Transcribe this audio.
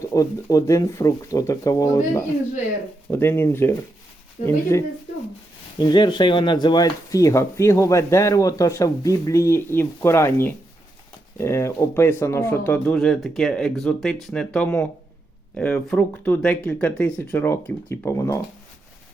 Один фрукт, отака Один одна. інжир. Один інжир. Інжир. Це витягни з цього. Інжир ще його називають фіга. Фігове дерево, то ще в Біблії і в Корані описано, що то дуже таке екзотичне, тому фрукту декілька тисяч років, типу воно.